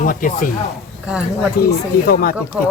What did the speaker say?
งวดที่สี่ ค่ะงวดที่สี่ ที่เข้ามาติด ก็ขอ